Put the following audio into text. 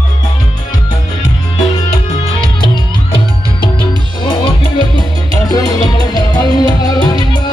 Langsung.